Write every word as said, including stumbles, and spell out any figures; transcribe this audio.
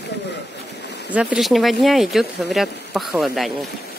С завтрашнего дня идет, говорят, похолодание.